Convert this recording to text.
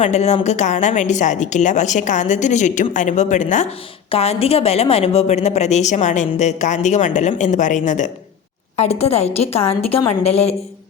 മണ്ഡലം നമുക്ക് കാണാൻ വേണ്ടി സാധിക്കില്ല. പക്ഷേ കാന്തത്തിന് ചുറ്റും അനുഭവപ്പെടുന്ന കാന്തിക ബലം അനുഭവപ്പെടുന്ന പ്രദേശമാണ് എന്ത്? കാന്തിക മണ്ഡലം എന്ന് പറയുന്നത്. അടുത്തതായിട്ട് കാന്തിക മണ്ഡല.